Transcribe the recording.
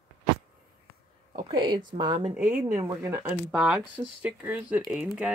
Okay, it's Mom and Aiden, and we're going to unbox the stickers that Aiden got.